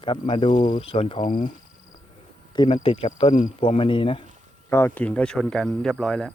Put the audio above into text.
ครับมาดูส่วนของ ที่มันติดกับต้นพวงมณีนะ ก็กิ่งก็ชนกันเรียบร้อยแล้ว